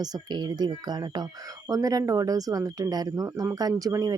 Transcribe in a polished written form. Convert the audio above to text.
ഒക്കെ എഴുതി വെക്കുകയാണ് കേട്ടോ. ഒന്ന് രണ്ട് ഓർഡേഴ്സ് വന്നിട്ടുണ്ടായിരുന്നു. നമുക്ക് 5 മണി വരെ.